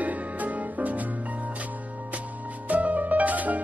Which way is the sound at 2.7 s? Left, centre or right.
Right.